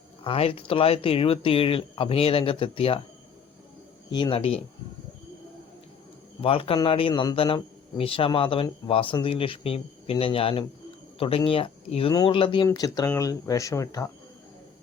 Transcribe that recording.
1977-ൽ അഭിനയരംഗത്തെത്തിയ ഈ നടി വാൽക്കണ്ണാടി, നന്ദനം, മീശ മാധവൻ, വാസന്തി ലക്ഷ്മിയും പിന്നെ ഞാനും തുടങ്ങിയ 200-ലധികം ചിത്രങ്ങളിൽ വേഷമിട്ട.